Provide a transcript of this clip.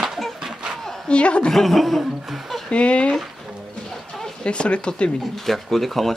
嫌だ。え、それ取ってみる。逆光で顔が。